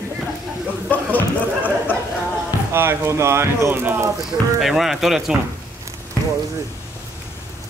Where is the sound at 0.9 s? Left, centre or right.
Left.